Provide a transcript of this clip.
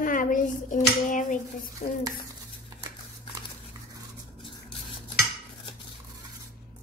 Marbles in there with the spoons.